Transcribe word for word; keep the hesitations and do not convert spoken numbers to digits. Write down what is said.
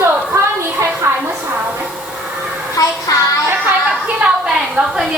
โจทย์ข้อนี้คล้ายๆเมื่อเช้าไหม คล้ายๆ คล้ายๆกับที่เราแบ่งเราเคยเรียน